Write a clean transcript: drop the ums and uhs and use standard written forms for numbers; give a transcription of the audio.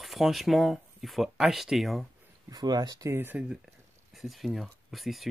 Franchement, il faut acheter, hein. Il faut acheter cette figure aussi.